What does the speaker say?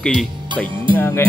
Kỳ, tỉnh Nghệ.